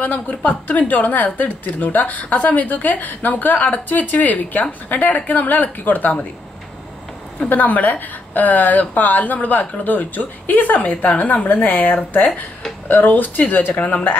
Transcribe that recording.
നമുക്കൊരു 10 മിനിറ്റോളം നേരത്തെ എടുത്തിരുന്നു കേട്ടോ. ആ സമയത്തൊക്കെ നമുക്ക് അടച്ചു വെച്ച് വേവിക്കാം. എന്നിട്ട് ഇടയ്ക്ക് നമ്മൾ ഇളക്കി കൊടുത്താൽ മതി. ഇപ്പൊ നമ്മള് പാൽ നമ്മൾ ബാക്കിയുള്ളത് ഒഴിച്ചു. ഈ സമയത്താണ് നമ്മൾ നേരത്തെ റോസ്റ്റ് ചെയ്ത് വെച്ചേക്കണം നമ്മുടെ.